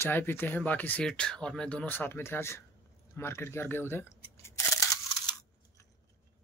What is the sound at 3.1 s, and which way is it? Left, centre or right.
Camera, centre.